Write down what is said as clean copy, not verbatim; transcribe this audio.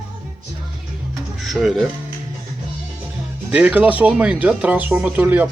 Şöyle. D-Class olmayınca transformatörlü.